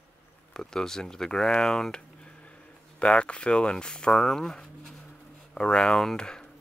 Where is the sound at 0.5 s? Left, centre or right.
Centre.